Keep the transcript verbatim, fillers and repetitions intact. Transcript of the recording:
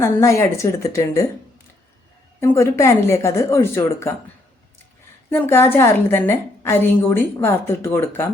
നന്നായി അടിച്ചെടുത്തിട്ടുണ്ട്. നമുക്കൊരു പാനിലേക്ക് അത് ഒഴിച്ചു കൊടുക്കാം. നമുക്ക് ആ ജാറിൽ തന്നെ അരിയും കൂടി വാർത്തിട്ട് കൊടുക്കാം.